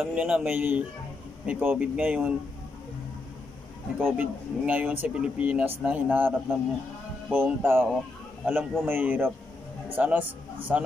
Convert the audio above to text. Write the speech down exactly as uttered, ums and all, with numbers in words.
Alam nyo na may, may COVID ngayon. May COVID ngayon sa Pilipinas na hinaharap ng buong tao. Alam ko mahirap. Sana, sana.